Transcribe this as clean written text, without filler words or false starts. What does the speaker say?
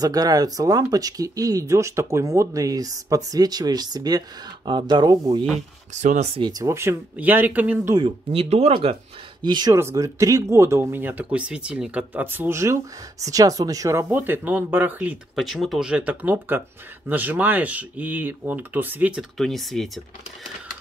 Загораются лампочки, и идешь такой модный, подсвечиваешь себе дорогу и все на свете. В общем, я рекомендую. Недорого. Еще раз говорю, 3 года у меня такой светильник отслужил. Сейчас он еще работает, но он барахлит. Почему-то уже эта кнопка нажимаешь, и он кто светит, кто не светит.